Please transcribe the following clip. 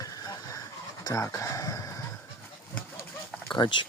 Так. Качки.